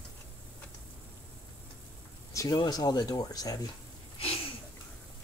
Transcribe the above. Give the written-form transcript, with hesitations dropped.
Show us all the doors, Abby.